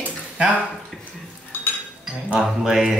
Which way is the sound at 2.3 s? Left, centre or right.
Centre.